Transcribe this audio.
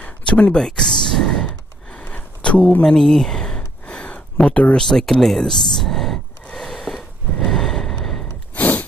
Too many bikes. Too many motorcycles.